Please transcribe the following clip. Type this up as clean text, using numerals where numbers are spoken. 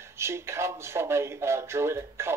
She comes from a druidic cult.